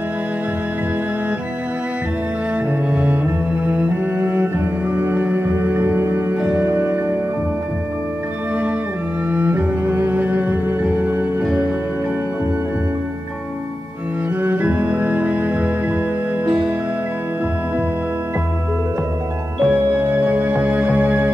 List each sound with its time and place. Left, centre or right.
2.9 s music: right
3.6 s cello: right
4.9 s music: right
9.3 s music: right
14.4 s organ: right
19.6 s music: right